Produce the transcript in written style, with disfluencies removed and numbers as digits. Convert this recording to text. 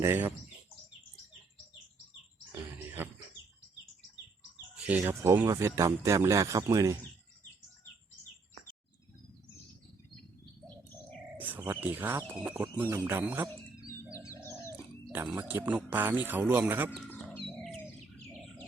ได้ครับ นี่ครับ โอเคครับผมก็เพชรดำแต้มแรกครับมือนี้ สวัสดีครับ ผมกดมือดำๆครับ ดำมาเก็บนกปลามีเขาร่วมแล้วครับ